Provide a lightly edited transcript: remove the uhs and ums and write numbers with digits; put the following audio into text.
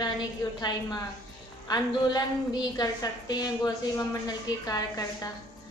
कराने की उठाई मांग। आंदोलन भी कर सकते हैं गौ सेवा मंडल के कार्यकर्ता।